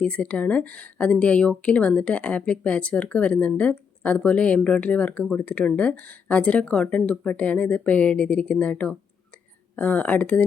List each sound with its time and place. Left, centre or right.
0.0 s speech: centre